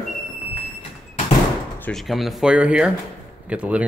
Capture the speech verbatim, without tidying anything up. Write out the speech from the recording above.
So as you come in the foyer here, get the living